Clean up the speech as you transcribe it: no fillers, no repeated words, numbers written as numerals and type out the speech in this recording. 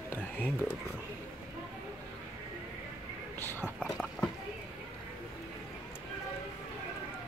The Hangover.